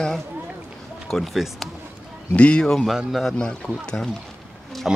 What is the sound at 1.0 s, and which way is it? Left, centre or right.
Speech, centre.